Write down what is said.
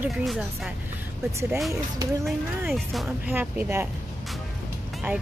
Degrees outside, but today is really nice, so I'm happy that I